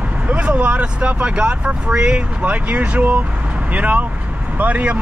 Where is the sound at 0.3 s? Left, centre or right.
Right.